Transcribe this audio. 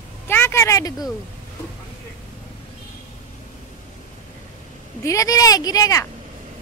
क्या कर रहा है डुगू? धीरे धीरे गिरेगा।